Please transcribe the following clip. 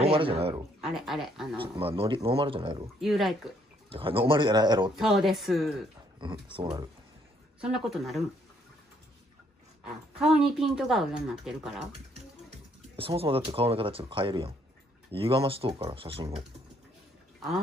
ノーマルじゃないやろ。あれあれ、まあ、ノーマルじゃないやろ。 You like。だからノーマルじゃないやろって。そうです。うん、そうなる。そんなことなるん？あ、顔にピントが合うようになってるから。そもそもだって顔の形が変えるやん。歪ましとうから、写真を。あ。